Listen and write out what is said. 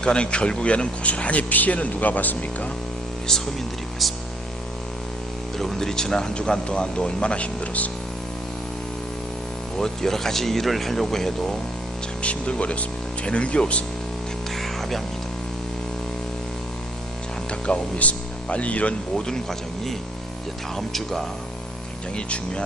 그러니까 결국에는 고스란히 피해는 누가 받습니까? 우리 서민들이 받습니다. 여러분들이 지난 한 주간 동안도 얼마나 힘들었어요. 뭐 여러 가지 일을 하려고 해도 참 힘들고 어렵습니다. 되는 게 없습니다. 답답해합니다. 안타까움이 있습니다. 빨리 이런 모든 과정이 이제 다음 주가 굉장히 중요한.